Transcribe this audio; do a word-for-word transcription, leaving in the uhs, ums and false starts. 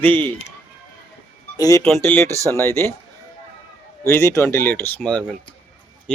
ఇది ఇది twenty litres అన్న. ఇది ఇది twenty litres mother milk.